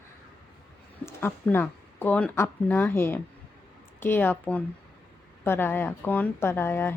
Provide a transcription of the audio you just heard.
अपना, कौन अपना है? কে আপন? पराया, कौन पराया।